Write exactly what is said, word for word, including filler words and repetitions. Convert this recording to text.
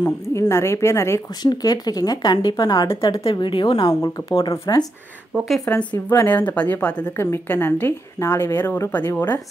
இன்னும் நிறைய பேர் நிறைய கொஷின் கேட்டிருக்கீங்க. கண்டிப்பாக நான் அடுத்தடுத்த வீடியோ நான் உங்களுக்கு போடுறேன் friends. Okay friends, இவ்வளோ நேரம் இந்த பதிவை பார்த்ததுக்கு மிக்க நன்றி. நாளை வேறு ஒரு பதிவோடு.